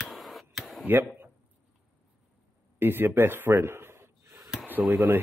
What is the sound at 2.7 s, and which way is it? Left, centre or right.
A man's voice, right.